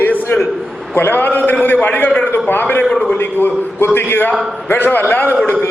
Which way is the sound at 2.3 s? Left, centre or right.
Left.